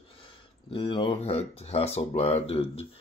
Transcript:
You know, had Hasselblad.